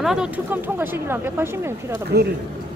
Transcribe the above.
전라도 특검 통과시키려면 180명 필요하다. 그거를.